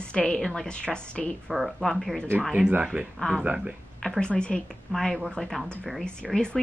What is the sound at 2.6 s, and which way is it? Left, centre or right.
Speech, right.